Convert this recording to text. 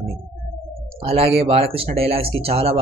అలాగే బాలకృష్ణ డైలాగ్స్కి చాలా.